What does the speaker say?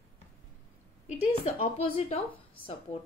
It is the opposite of support.